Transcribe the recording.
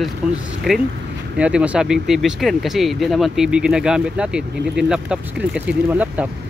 Cellphone screen, hindi natin masabing TV screen kasi hindi naman TV ginagamit natin. Hindi din laptop screen kasi hindi naman laptop.